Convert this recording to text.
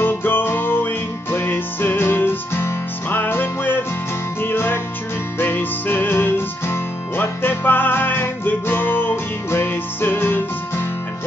Going places, smiling with electric faces. What they find, the glow erases. And